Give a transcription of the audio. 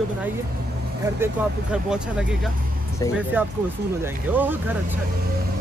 बनाइए घर देखो, आपको घर बहुत अच्छा लगेगा, पैसे आपको वसूल हो जाएंगे। ओह घर अच्छा है।